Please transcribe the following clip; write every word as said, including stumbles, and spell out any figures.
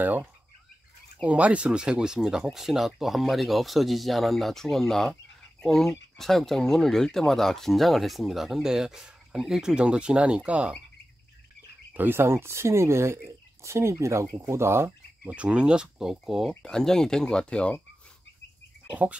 꼭 마리수를 세고 있습니다. 혹시나 또 한 마리가 없어지지 않았나, 죽었나, 꼭 사육장 문을 열 때마다 긴장을 했습니다. 근데 한 일주일 정도 지나니까 더 이상 침입에, 침입이라고 보다 뭐 죽는 녀석도 없고 안정이 된 것 같아요. 혹시